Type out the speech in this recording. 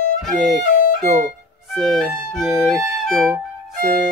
1 2 3 1 2 3.